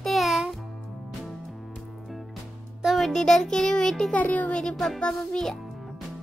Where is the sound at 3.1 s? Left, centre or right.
Centre.